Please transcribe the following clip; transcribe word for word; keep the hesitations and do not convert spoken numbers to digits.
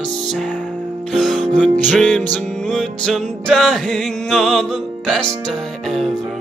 Sad. The dreams in which I'm dying are the best I ever.